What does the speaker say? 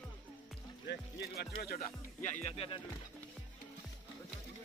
ഇനി വെച്ചോട്ടാ, ഇനി ഇതിനകത്ത്.